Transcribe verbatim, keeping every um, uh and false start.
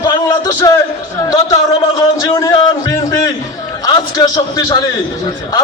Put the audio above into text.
বাংলাদেশে তথা Ramaganj union BNP আজকে শক্তিশালী।